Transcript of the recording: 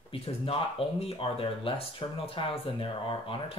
Because not only are there less terminal tiles than there are honor tiles,